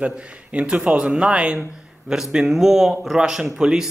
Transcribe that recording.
That in 2009 there's been more Russian police.